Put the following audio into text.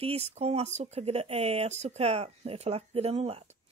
Fiz com açúcar, eu ia falar granulado.